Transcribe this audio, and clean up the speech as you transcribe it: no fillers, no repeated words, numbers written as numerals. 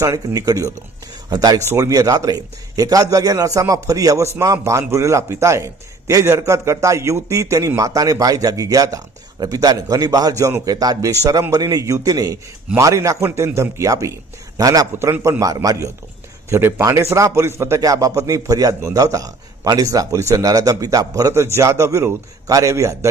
નીકળ્યો હતો અને તારીખ 16મીએ રાત્રે એકાદ વાગ્યાના અરસામાં ફરી હવસમાં ભાન ભૂલેલા પિતાએ તે જ હરકત કરતા યુવતી તેની માતાને ભાઈ જાગી ગયા હતા અને પિતાને ઘરની બહાર જવાનું કહેતા જ બેશરમ બનીને યુવતીને મારી નાખવાની તેને ધમકી આપી નાના પુત્રને પણ માર માર્યો હતો. છેવટે પાંડેસરા પોલીસ મથકે આ બાબતની ફરિયાદ નોંધાવતા પાંડેસરા પોલીસે નરાધમ પિતા ભરત જાદવ વિરુદ્ધ કાર્યવાહી હાથ ધરી.